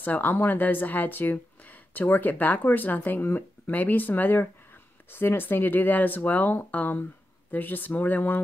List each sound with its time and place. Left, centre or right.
0.0 s speech: left